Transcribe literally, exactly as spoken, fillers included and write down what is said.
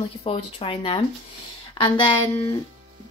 Looking forward to trying them. And then